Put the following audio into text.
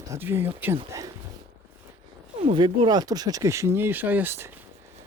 Ta dwie i obcięte. No mówię, góra troszeczkę silniejsza jest.